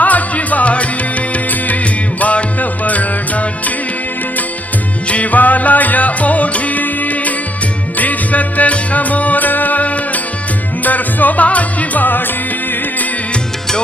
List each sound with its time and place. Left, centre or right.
0.0 s music: left
5.0 s music: left